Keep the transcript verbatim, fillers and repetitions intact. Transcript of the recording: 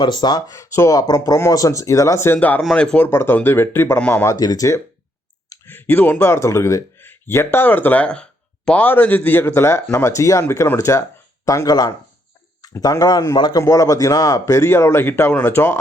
தான். ஸோ அப்புறம் ப்ரொமோஷன்ஸ் இதெல்லாம் சேர்ந்து அரண்மனை ஃபோர் படத்தை வந்து வெற்றி படமாக மாற்றிடுச்சு. இது ஒன்பதாவது இடத்துல இருக்குது. எட்டாவது இடத்துல பாரஞ்சித் இயக்கத்தில் நம்ம சியான் விக்ரம் நடித்த தங்கலான். தங்கலான் வழக்கம் போல் பார்த்தீங்கன்னா பெரிய அளவில் ஹிட் ஆகும்னு நினச்சோம்.